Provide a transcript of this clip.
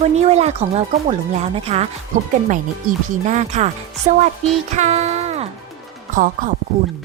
วันนี้เวลาของเราก็หมดลงแล้วนะคะ พบกันใหม่ใน EP หน้าค่ะ สวัสดีค่ะ ขอขอบคุณ